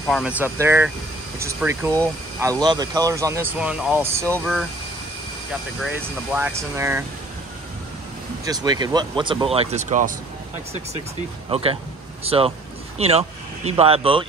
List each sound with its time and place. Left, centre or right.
0.1 s speech: centre
5.8 s speech: centre
8.5 s speech: centre
11.5 s speech: centre